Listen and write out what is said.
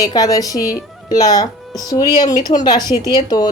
एकादशीला सूर्य मिथुन राशीत येतो.